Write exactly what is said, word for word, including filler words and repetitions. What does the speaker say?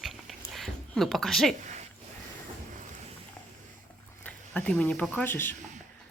Ну, покажи. А ти мені покажеш?